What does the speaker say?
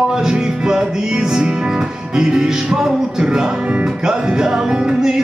Положив под язык, и лишь по утрам, когда лунный